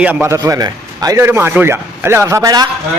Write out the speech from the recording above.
ഈ അംബാസഡർ തന്നെ, അതിലൊരു മാറ്റമില്ല അല്ലേ വർഷപ്പേര?